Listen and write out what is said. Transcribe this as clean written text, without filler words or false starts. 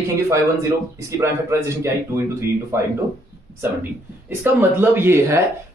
देखेंगे 510, इसकी prime factorisation क्या आई 2 into 3 into 5 into 17। इसका मतलब ये है।